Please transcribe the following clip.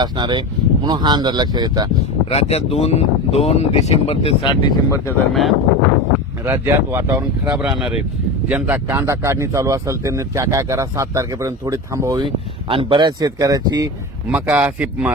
असणार आहे, म्हणून हा अंदाज लक्षात घ्यायचा. राज्यात 2 डिसेंबर ते 7 डिसेंबरच्या दरम्यान राज्यात वातावरण खराब राहणार आहे. ज्यांचा कांदा काढणी चालू असेल त्यांनी त्या काय करा, 7 तारखेपर्यंत थोडी थांबावी. आणि बऱ्याच शेतकऱ्याची मका अशी.